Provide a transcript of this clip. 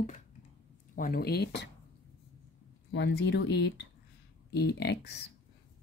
108, 108 ax.